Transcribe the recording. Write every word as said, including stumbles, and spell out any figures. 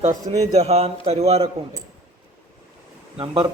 Tasni Jahan Karuvarakundu. Number.